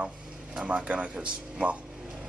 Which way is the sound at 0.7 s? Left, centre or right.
Right.